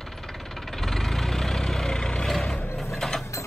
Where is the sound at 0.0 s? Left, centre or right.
Centre.